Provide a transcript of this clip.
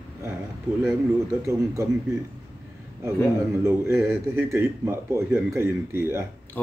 Pu Lengluta tawngkam hi a va ang lo e te hi keimah pawh hian ka inti a.